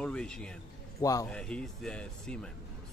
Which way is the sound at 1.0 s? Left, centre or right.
Centre.